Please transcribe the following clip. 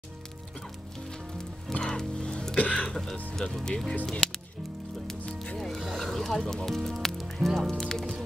Es sind dann nur Gehilfen, drin ist. Ja, klar. Die halten. Ja, und das ist wirklich.